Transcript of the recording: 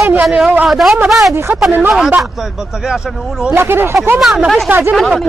يعني هو ده هم بقى دي خطه منهم بقى. البلطجيه عشان يقولوا هم. لكن الحكومة ما فيش تقدير الحكومة.